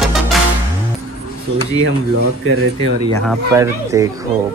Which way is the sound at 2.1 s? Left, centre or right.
Right.